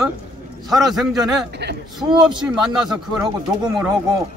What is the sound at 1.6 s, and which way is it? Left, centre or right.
Speech, right.